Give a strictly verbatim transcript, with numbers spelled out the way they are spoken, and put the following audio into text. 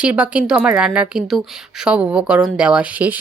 বেশিরভাগ কিন্তু আমার রান্নার কিন্তু সব উপকরণ দেওয়া শেষ।